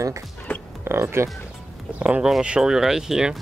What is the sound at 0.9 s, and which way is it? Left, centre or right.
Speech, right.